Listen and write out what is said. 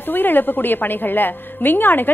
துயில் எழுப்பக்கூடிய பணிகள்ல விஞ்ஞானிகள்.